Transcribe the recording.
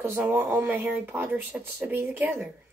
Because I want all my Harry Potter sets to be together.